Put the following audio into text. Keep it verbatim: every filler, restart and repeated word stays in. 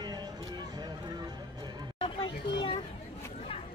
Over here.